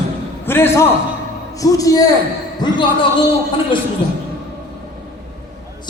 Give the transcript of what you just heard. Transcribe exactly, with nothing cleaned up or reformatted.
그래서 휴지에 불과하다고 하는 것입니다.